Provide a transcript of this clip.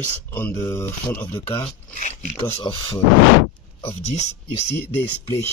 On the front of the car because of this. You see, there is play.